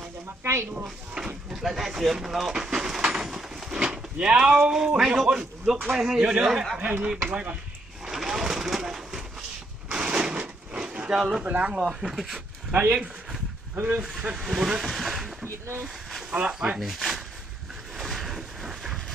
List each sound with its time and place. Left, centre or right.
0.4 s speech: right
0.7 s speech: centre
1.5 s speech: centre
2.5 s a sound: centre
4.9 s speech: centre
6.8 s speech: right
8.0 s a sound: centre
9.8 s a sound: centre
11.4 s speech: right
11.8 s speech: centre
16.3 s speech: centre
17.9 s a sound: centre